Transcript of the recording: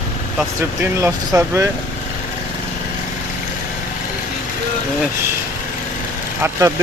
তাসরিফ 3 লঞ্চটি ছাড়বে 8টার।